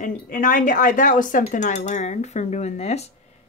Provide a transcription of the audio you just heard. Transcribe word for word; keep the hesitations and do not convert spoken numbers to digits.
And, and I, I that was something I learned from doing this.